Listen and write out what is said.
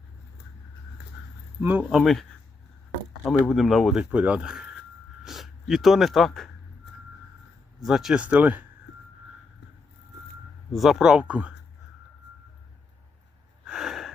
Ну, а ми будемо наводити порядок. І то не так. Зачистили заправку.